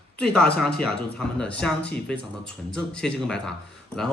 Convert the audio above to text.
最大香气啊，就是它们的香气非常的纯正，蟹黄跟白茶。然后。